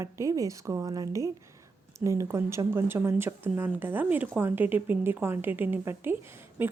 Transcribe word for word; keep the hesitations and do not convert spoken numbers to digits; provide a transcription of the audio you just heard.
బట్టి వేసుకోవాలండి. నేను కొంచెం కొంచెం అని చెప్తున్నాను కదా, మీరు క్వాంటిటీ పిండి క్వాంటిటీని బట్టి మీకు.